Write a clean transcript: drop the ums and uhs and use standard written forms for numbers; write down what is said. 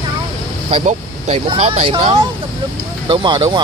Facebook tìm cũng khó tìm đó. Đúng rồi, đúng rồi.